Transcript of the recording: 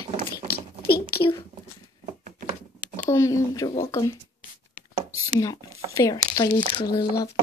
Thank you. Thank you. You're welcome. It's not fair. I thought you truly loved